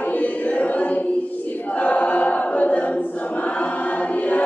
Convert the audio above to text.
Veramaṇī sikkhāpadaṃ samādiyāmi.